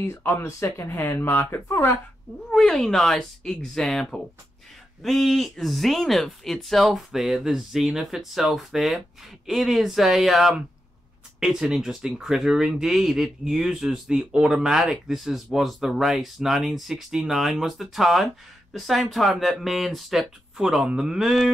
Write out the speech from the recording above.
On the second-hand market for a really nice example. The Zenith itself there, it is a it's an interesting critter indeed. It uses the automatic. This was the race. 1969 was the time, the same time that man stepped foot on the moon.